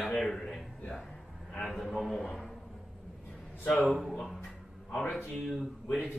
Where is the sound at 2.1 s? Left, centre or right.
Centre.